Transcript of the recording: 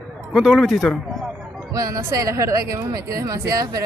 ¿Cuántos goles metiste ahora? Bueno, no sé, la verdad que hemos metido demasiadas, pero